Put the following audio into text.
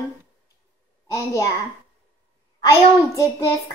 And yeah, I only did this.